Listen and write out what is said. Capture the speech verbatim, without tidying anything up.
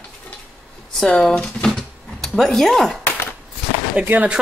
So, but yeah. Again, I try.